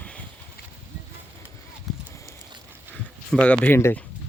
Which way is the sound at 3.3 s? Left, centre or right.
Centre.